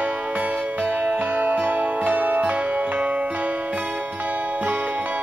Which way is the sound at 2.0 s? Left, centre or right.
Right.